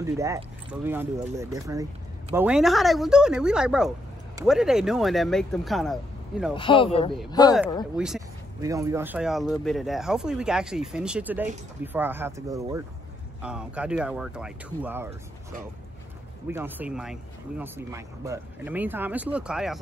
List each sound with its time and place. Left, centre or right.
0.0 s speech: centre
6.5 s speech: centre
7.9 s speech: centre
16.4 s speech: centre